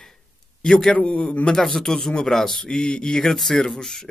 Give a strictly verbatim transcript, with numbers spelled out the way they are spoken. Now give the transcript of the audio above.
E eu quero mandar-vos a todos um abraço e, e agradecer-vos.